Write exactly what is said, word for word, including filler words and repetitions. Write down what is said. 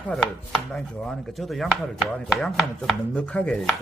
양파를 상당히 좋아하니까, 저도 양파를 좋아하니까 양파는 좀 넉넉하게.